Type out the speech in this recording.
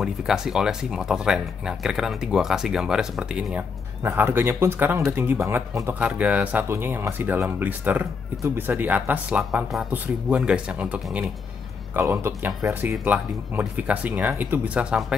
Dimodifikasi oleh si Motortrend. Nah, kira-kira nanti gua kasih gambarnya seperti ini ya. Nah, harganya pun sekarang udah tinggi banget. Untuk harga satunya yang masih dalam blister itu bisa di atas 800 ribuan guys yang untuk yang ini. Kalau untuk yang versi telah dimodifikasinya itu bisa sampai